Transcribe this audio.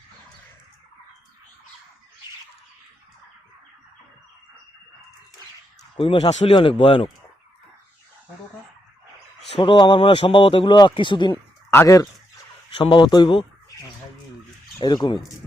কই মাছ আসলে অনেক ভয়ানক। ছোট আমার মনে হয় সম্ভবত এগুলো কিছুদিন আগের সম্ভবত হইব এরকমই।